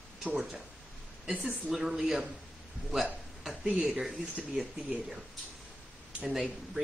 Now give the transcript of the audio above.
Georgia. This is literally a theater. It used to be a theater. And they